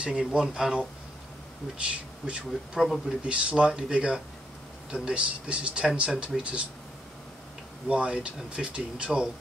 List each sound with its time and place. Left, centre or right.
0.0 s speech: right
1.9 s speech: right
2.8 s speech: centre
3.3 s speech: right
7.9 s speech: right